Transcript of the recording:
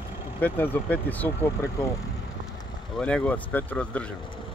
U 15 do 5 je sukao preko Negovac, Petrovac, Držino.